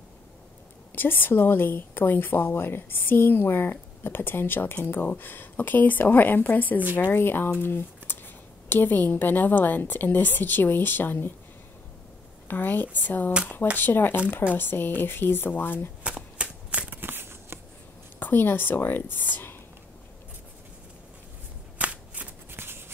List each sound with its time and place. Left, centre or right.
0.9 s a woman's voice: left
7.6 s a sound: left
8.6 s a woman's voice: left
12.4 s a woman's voice: left
16.0 s shuffling cards: centre
17.0 s shuffling cards: right
18.2 s a woman's voice: left
19.3 s whispering: left
21.7 s shuffling cards: right
22.5 s shuffling cards: right